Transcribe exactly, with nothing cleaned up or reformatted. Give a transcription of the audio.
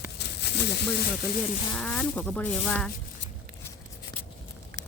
บ่อยากเบิ่งข่อยก็เลื่อนผ่านข่อยก็บ่ได้ว่า